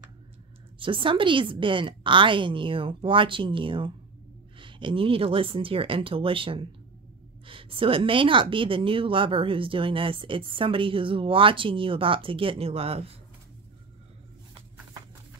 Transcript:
So somebody's been eyeing you, watching you, and you need to listen to your intuition. So it may not be the new lover who's doing this. It's somebody who's watching you about to get new love.